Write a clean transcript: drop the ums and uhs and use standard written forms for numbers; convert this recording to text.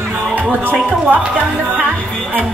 We'll take a walk down the path and